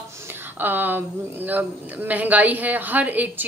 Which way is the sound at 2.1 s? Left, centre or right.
Right.